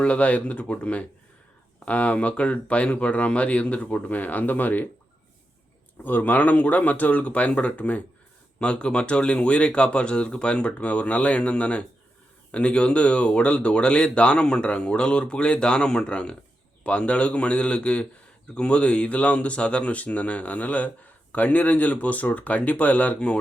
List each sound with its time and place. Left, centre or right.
0.0 s speech: left
6.0 s speech: left